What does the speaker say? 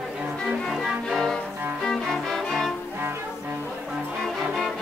(no speech)